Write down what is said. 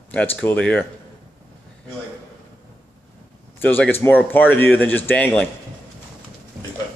That's cool to hear. Feels like it's more a part of you than just dangling.